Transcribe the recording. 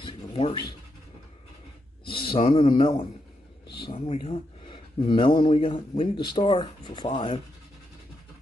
It's even worse. Sun and a melon. Sun we got. Melon we got. We need the star for 5.